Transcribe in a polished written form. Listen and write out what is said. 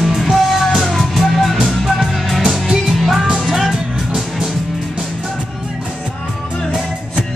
World, world, world, keep on turning.